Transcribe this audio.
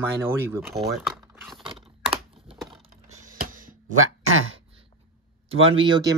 Minority Report. One video game.